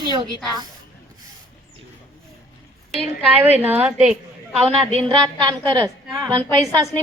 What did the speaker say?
योगिता. काय होईन देख, पाहुणा दिन रात काम करस पण पैसाच नाही.